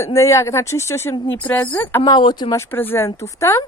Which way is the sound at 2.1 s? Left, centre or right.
Left.